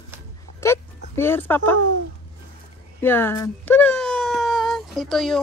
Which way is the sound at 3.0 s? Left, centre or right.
Centre.